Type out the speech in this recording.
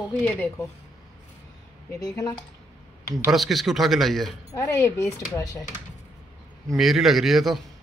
ये देखो, ये देखना। ब्रश किसकी उठा के लाई है? अरे ये वेस्ट ब्रश है। मेरी लग रही है तो।